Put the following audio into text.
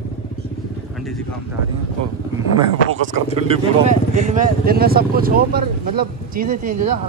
Aunty जी काम पे आ रही हैं। ओ, मैं फोकस करती हूँ पूरा। दिन में सब कुछ हो पर मतलब चीज़ें चेंज हो जाए।